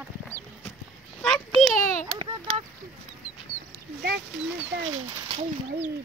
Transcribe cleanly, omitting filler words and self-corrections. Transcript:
पत्ती है। 10 लीटर है। भाई।